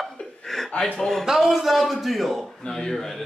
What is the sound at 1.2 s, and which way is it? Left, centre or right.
A man's voice, centre.